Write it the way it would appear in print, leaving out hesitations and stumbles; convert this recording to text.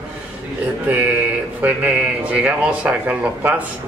Llegamos a Carlos Paz.